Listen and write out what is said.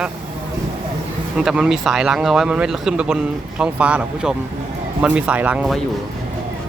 แต่มันมีสายลังเอาไว้ มันไม่ขึ้นไปบนท้องฟ้าหรอกผู้ชม มันมีสายลังเอาไว้อยู่